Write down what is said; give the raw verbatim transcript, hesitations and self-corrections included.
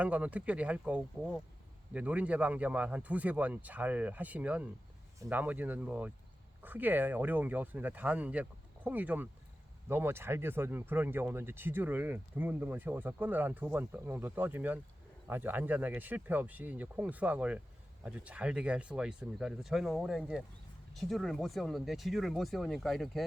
다른 거는 특별히 할 거 없고 이제 노린재 방제만 한 두세 번 잘 하시면 나머지는 뭐 크게 어려운 게 없습니다. 단 이제 콩이 좀 너무 잘 돼서 좀 그런 경우는 이제 지주를 드문드문 세워서 끈을 한 두 번 정도 떠주면 아주 안전하게 실패 없이 이제 콩 수확을 아주 잘 되게 할 수가 있습니다. 그래서 저희는 올해 이제 지주를 못 세웠는데 지주를 못 세우니까 이렇게.